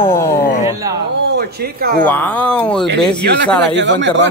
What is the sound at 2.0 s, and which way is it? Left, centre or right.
Speech, centre.